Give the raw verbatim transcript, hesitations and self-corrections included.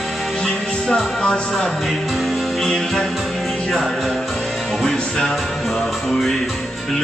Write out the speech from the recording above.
ရင်စအားစနေမြင်လိုက်ရတာအဝိစားမှာပွေ။